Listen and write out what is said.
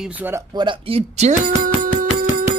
What up, YouTube?